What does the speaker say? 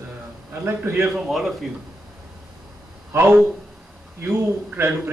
I'd like to hear from all of you how you try to bring